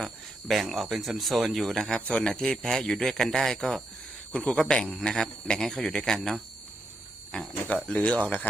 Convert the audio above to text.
แบ่งออกเป็นโซนๆอยู่นะครับโซนไหนที่แพะอยู่ด้วยกันได้ก็คุณครูก็แบ่งนะครับ แบ่งให้เขาอยู่ด้วยกันเนาะ นี่ก็รื้อออกแล้วครับ